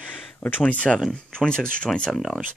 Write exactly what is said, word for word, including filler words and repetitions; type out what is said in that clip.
Or twenty-seven. twenty-six or twenty-seven dollars.